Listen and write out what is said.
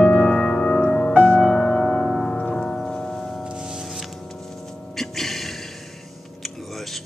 Let's